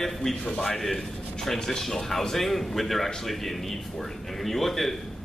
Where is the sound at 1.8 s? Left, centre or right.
Centre.